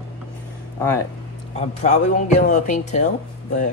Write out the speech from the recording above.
Alright, I probably won't give him a pink tail, but